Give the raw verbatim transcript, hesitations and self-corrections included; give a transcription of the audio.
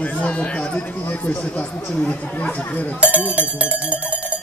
Pozivamo kadetkinje koje se takmičile u disciplini četverac da dođu.